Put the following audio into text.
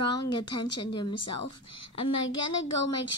Drawing attention to himself. I'm gonna go make